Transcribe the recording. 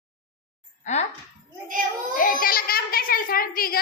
आ? ए, त्याला काम कशाला सांगते ग?